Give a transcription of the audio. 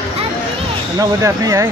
And not without me, eh?